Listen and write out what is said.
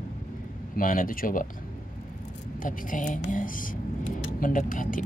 Gimana tuh coba? Tapi kayaknya mendekati.